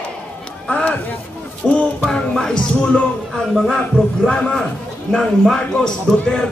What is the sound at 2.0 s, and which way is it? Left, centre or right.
Music, centre.